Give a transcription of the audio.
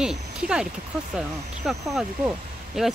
키가 이렇게 컸어요. 키가 커가지고 얘가.